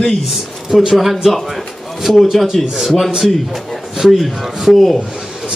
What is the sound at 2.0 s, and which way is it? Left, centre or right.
Speech, centre.